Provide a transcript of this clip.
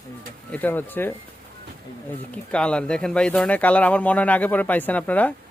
এটা হচ্ছে এই যে কি কালার দেখেন ভাই, এই ধরনের কালার আমার মনে হয় না আগে পরে পাইছেন আপনারা।